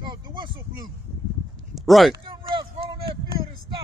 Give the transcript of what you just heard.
The whistle blew. Right. Them refs run on that field and stop.